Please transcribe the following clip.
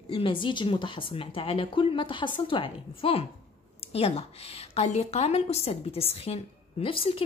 المزيج المتحصل، معناتها على كل ما تحصلت عليه. مفهوم؟ يلا، قال لي قام الأستاذ بتسخين نفس الكمية.